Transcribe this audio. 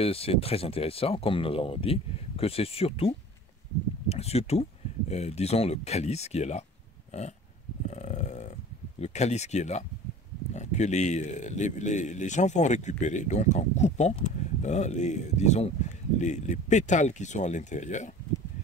C'est très intéressant, comme nous avons dit, que c'est surtout, disons, le calice qui est là, hein, le calice qui est là, hein, que les gens vont récupérer, donc en coupant, hein, disons, les pétales qui sont à l'intérieur.